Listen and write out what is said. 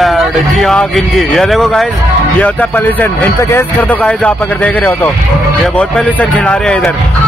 की आँख इनकी। ये देखो गाइस, ये होता है पॉल्यूशन। इन पे केस कर दो गाइस, आप अगर देख रहे हो तो। ये बहुत पॉल्यूशन खिला रहे हैं इधर।